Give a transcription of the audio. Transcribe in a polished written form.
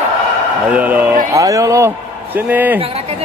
Ayo lo, ayo lo, sini.